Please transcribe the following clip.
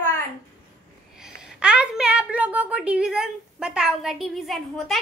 आज मैं आप लोगों को डिवीजन बताऊंगा। डिवीजन होता।